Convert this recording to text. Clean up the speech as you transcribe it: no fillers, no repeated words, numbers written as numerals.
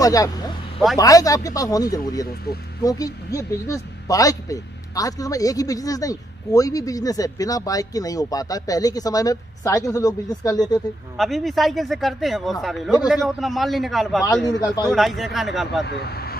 2000 में। बाइक आपके पास होनी जरूरी है दोस्तों, क्योंकि ये बिजनेस बाइक पे आज के समय एक ही बिजनेस नहीं, कोई भी बिजनेस है बिना बाइक के नहीं हो पाता है। पहले के समय में साइकिल से लोग बिजनेस कर लेते थे, अभी भी साइकिल से करते हैं बहुत सारे लोग, लेकिन उतना माल नहीं निकाल पाते, माल नहीं निकाल पाते, 2-2.5 सैकड़ा निकाल पाते हैं।